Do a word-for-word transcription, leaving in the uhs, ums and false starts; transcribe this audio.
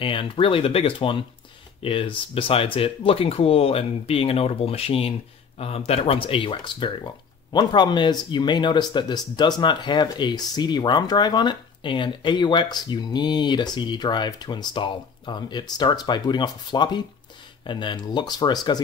And really the biggest one is, besides it looking cool and being a notable machine, um, that it runs A U X very well. One problem is you may notice that this does not have a C D ROM drive on it, and A U X, you need a C D drive to install. Um, it starts by booting off a floppy and then looks for a SCSI.